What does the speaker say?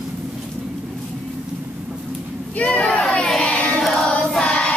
You're a grand old